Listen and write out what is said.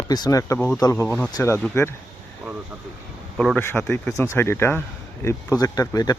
পিছনে একটা বহুতল ভবন হচ্ছে রাজউকের, প্লটের সাথেই পেছন সাইড। এটা এই প্রজেক্টটার এটা।